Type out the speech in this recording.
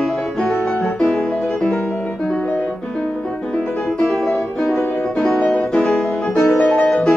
(no speech)